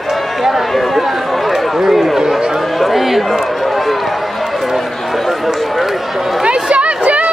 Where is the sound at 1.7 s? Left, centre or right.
Centre.